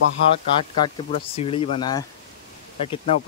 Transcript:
पहाड़ काट काट के पूरा सीढ़ी बना है। कितना ऊपर।